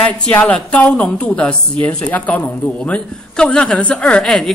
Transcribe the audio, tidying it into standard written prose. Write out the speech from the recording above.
加了高浓度的食盐水，要高浓度。我们课本上可能是2 M，也。